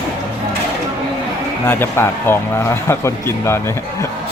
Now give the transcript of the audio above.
น่าจะปากพองแล้วนะ คนกินตอนนี้